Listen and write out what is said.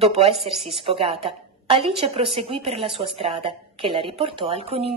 Dopo essersi sfogata, Alice proseguì per la sua strada, che la riportò al coniglietto.